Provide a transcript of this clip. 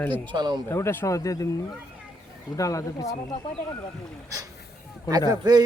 কিচ্ছু না। তা ওটা সহ দিয়ে দিমনি, ওটা আলাদা কিছু। আচ্ছা।